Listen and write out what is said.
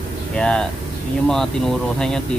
Kaya yun yung mga tinuro sa inyo.